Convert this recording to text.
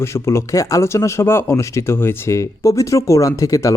উপলক্ষে আলোচনা সভা অনুষ্ঠিত হয়েছে। পবিত্র কোরআন থেকে।